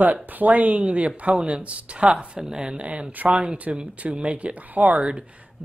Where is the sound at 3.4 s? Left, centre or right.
Right.